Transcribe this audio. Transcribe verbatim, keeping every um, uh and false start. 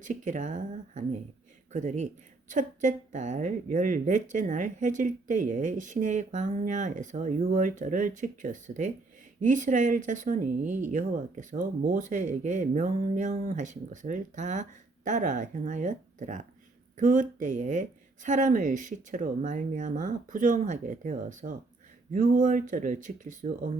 지키라 하매 그들이 첫째 달 열넷째 날 해질 때에 시내 광야에서 유월절을 지켰으되 이스라엘 자손이 여호와께서 모세에게 명령하신 것을 다 따라 행하였더라. 그때에 사람의 시체로 말미암아 부정하게 되어서 유월절을 지킬 수 없.